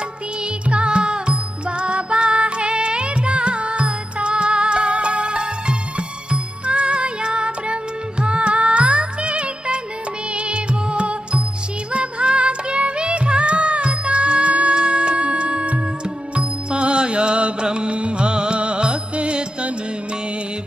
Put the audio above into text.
का बाबा है दाता। आया ब्रह्मा के तन में वो शिव भाग्य विधाता। आया ब्रह्मा के तन में।